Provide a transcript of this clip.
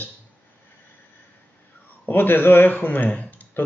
Οπότε εδώ έχουμε το